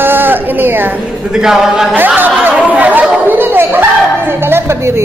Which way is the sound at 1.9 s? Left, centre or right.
Right.